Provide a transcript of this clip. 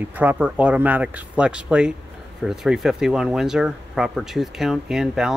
The proper automatic Flexplate for the 351 Windsor, proper tooth count and balance.